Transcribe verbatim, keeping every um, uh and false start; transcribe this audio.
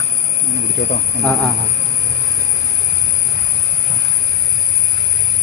പിടിച്ചോട്ടോ. ആ ആ ആ.